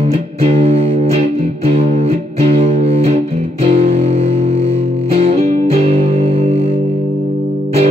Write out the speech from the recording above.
(no speech)